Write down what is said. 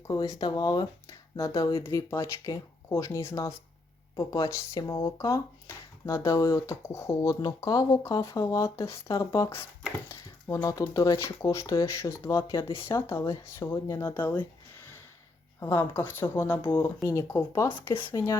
Колись давали. Надали дві пачки кожній з нас по пачці молока. Надали отаку холодну каву, кафе латте Starbucks. Вона тут, до речі, коштує щось 2,50, але сьогодні надали в рамках цього набору. Міні-ковбаски свинячі.